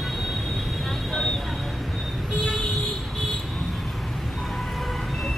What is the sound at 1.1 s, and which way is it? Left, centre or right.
Vehicle, centre.